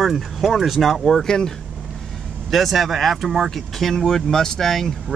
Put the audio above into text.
Horn is not working. Does have an aftermarket Kenwood Mustang.